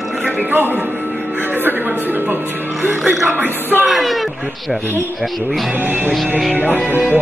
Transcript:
Get me going. Has anyone seen a boat? They got my son! 7 PlayStation.